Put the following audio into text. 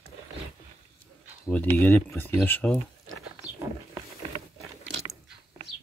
Bodeguero precioso.